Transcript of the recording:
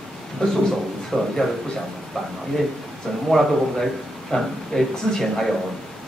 束手无策，一下子不晓得怎么办啊！因为整个莫拉克风灾，之前还有。